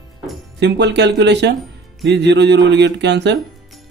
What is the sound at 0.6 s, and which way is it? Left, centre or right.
Speech, right.